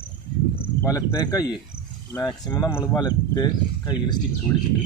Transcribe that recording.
വലത്തെ കൈ മാക്സിമം നമ്മൾ വലത്തെ കയ്യിൽ സ്റ്റിക്ക് പിടിച്ചിട്ട്.